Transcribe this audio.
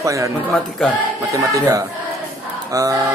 Apa ya? Matematika. Matematika. Ya.